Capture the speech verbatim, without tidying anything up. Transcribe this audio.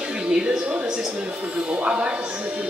Für jede so, das ist nur für Büroarbeit, das ist natürlich.